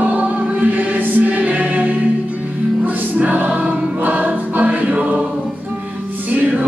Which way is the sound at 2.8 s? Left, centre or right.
Right.